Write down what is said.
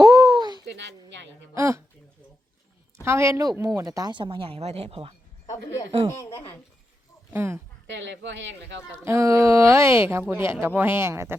โอ้ย คือนั่นใหญ่แท้บ่ เออ เฮาเห็นลูกหมู่น่ะตายซะมาใหญ่ไวแท้เพราะว่า เขาบ่เลี้ยงแห้งได้หั่น เออ แต่เลยพอแห้งแล้วเขาก็ เอ้ย เขาผู้เลี้ยงก็บ่แห้งแล้ว แต่